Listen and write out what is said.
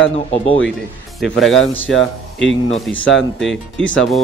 Ovoide, de fragancia hipnotizante y sabor.